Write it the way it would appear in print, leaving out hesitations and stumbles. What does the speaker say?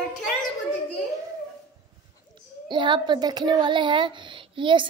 यहाँ पर देखने वाले हैं ये।